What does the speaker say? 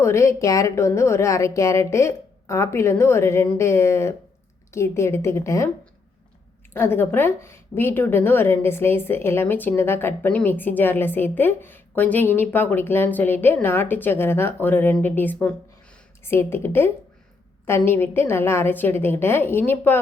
ஒரு கேரட் வந்து ஒரு அரை கேரட்டு, ஆப்பிள் வந்து ஒரு 2 கீத்து எடுத்துக்கிட்டேன். அதுக்கப்புறம் பீட்ரூட் வந்து ஒரு 2 ஸ்லைஸு எல்லாமே சின்னதாக கட் பண்ணி மிக்சி ஜாரில் சேர்த்து கொஞ்சம் இனிப்பாக குடிக்கலான்னு சொல்லிட்டு நாட்டு சக்கரை தான் ஒரு 2 டீஸ்பூன் சேர்த்துக்கிட்டு தண்ணி விட்டு நல்லா அரைச்சி எடுத்துக்கிட்டேன். இனிப்பாக.